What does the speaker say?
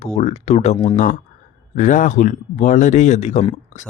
ഇപ്പോൾ തുടങ്ങുന്ന രാഹുൽ വളരെയധികം.